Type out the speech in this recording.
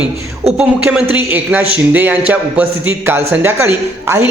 उपमुख्यमंत्री एकनाथ शिंदे यांच्या उपस्थितीत काल संध्याकाळी.